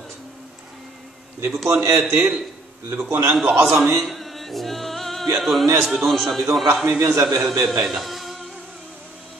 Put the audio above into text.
اللي بيكون قاتل، اللي بيكون عنده عظمة وبيقتل الناس بدون رحمة، بينزل بهالباب هيدا.